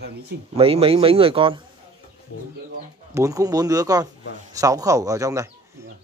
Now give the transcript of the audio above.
Mấy người con? Bốn cũng bốn đứa con. 6 khẩu ở trong này.